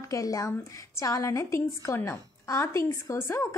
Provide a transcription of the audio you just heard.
వెళ్ళాం, చాలానే థింగ్స్ కొన్నాం. ఆ థింగ్స్ కోసం ఒక